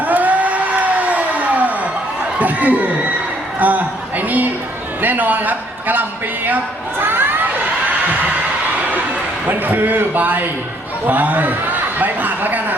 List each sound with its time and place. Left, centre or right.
0.0 s a sound: right
3.6 s a man's voice: right
7.0 s crowd: right
9.5 s a man's voice: right